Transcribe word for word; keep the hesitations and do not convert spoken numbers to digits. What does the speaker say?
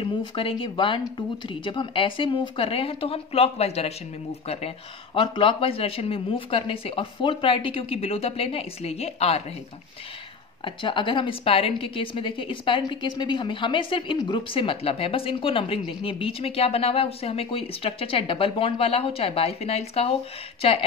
Move करेंगे one two three. जब हम ऐसे मूव कर रहे हैं तो हम क्लॉकवाइज डायरेक्शन में मूव कर रहे हैं, और क्लॉकवाइज डायरेक्शन में मूव करने से, और फोर्थ प्रायोरिटी क्योंकि below the plane है इसलिए ये आर रहेगा। अच्छा, अगर हम स्पायरिन के केस में देखें, स्पायरिन के केस में भी हमें हमें सिर्फ इन ग्रुप से मतलब है, बस इनको नंबरिंग देखनी है, बीच में क्या बना हुआ है उससे हमें कोई स्ट्रक्चर, चाहे डबल बॉन्ड वाला हो, चाहे बाइफिनाइल्स का हो, चाहे।